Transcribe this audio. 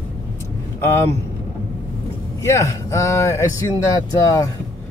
Yeah, I seen that.